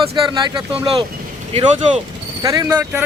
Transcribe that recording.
గారి నాయకత్వంలో ఈరోజు కరీంనగర్.